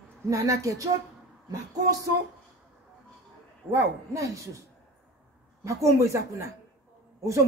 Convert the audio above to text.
Nana Ketchup, Makoso, wow, na lisusu makombo eza kuna.